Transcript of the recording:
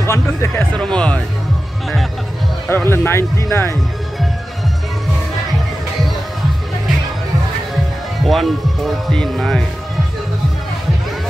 দোকানটো দেখাই আছোঁ মই। আৰু 99, 149।